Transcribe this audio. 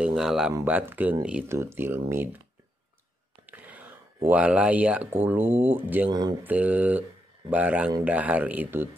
Ngalambatkeun itu tilmid. Wala ya'kulu jeung henteu barang dahar itu.